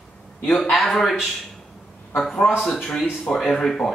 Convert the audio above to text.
You average across the trees for every point.